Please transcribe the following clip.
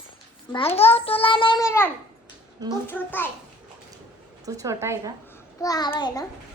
भार्गव, तुला नाही मिळणार, तू छोटा आहे. तू छोटा आहे का? तू हवा आहे ना.